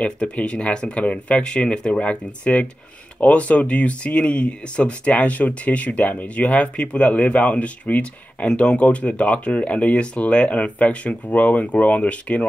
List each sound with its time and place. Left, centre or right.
0.0 s speech: centre